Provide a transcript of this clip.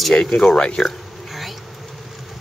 Yeah, you can go right here. All right.